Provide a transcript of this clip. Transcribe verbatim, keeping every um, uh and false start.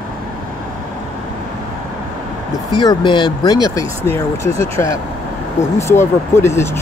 The fear of man bringeth a snare, which is a trap, but whosoever putteth his